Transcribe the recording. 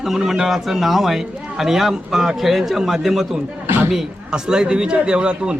नमन मंडळाचं नाव आहे आणि या खेळ्यांच्या माध्यमातून आम्ही असलाई देवीच्या देवळातून.